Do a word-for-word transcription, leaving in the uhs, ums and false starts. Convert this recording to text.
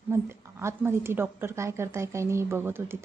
मग आतमध्ये ती डॉक्टर काय करताय काय नाही बघत होती.